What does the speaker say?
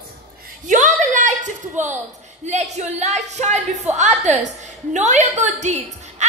You're the light of the world. Let your light shine before others. Know your good deeds.